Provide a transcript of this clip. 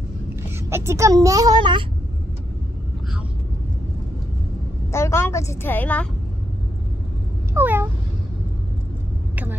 Mẹ chỉ cầm nè thôi mà. Không. Tại con có thể mà. Oh well. Come.